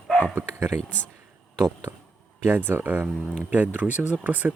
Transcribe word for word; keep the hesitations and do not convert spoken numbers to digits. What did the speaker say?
Upgrades. Тобто п'ять, п'ять друзів запросити.